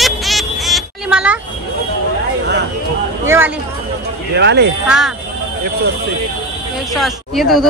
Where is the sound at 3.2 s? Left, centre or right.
Centre.